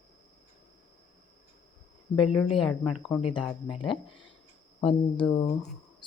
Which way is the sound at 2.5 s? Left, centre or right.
Centre.